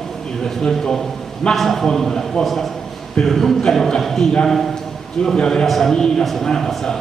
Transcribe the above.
Y resuelto más a fondo las cosas, pero nunca lo castigan. Yo lo fui a ver a Zannini la semana pasada.